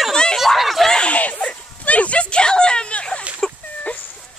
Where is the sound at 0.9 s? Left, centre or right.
Left.